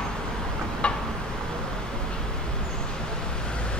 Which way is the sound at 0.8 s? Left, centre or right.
Left.